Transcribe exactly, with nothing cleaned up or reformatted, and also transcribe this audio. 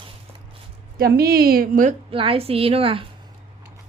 จะมีหมึกหลายสีเนาะค่ะ